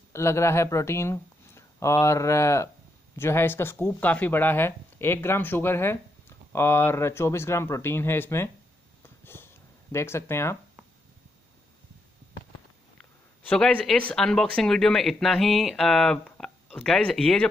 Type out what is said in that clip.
लग रहा है प्रोटीन, और जो है इसका स्कूप काफ़ी बड़ा है। 1 ग्राम शुगर है और 24 ग्राम प्रोटीन है इसमें, देख सकते हैं आप। सो गाइज, इस अनबॉक्सिंग वीडियो में इतना ही। गाइज, ये जो